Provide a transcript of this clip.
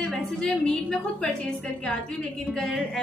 वैसे जो है मीट मैं खुद परचेज़ करके आती हूँ, लेकिन कल।